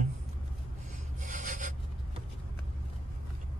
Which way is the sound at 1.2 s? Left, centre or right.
Right.